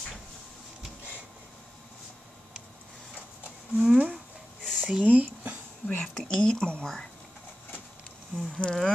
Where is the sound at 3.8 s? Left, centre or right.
Right.